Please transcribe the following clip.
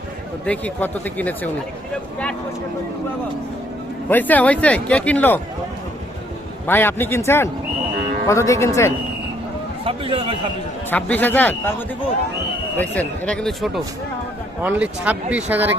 তো দেখি কততে কিনেছে উনি। হয়েছে হয়েছে, কে কিনলো ভাই? আপনি কিনছেন? কত দিয়ে কিনছেন? 26,000। দেখছেন, এটা কিন্তু ছোট, অনলি 26,000-এ।